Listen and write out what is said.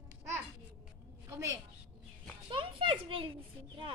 Ah, Come? Como faz pra ele se entrar?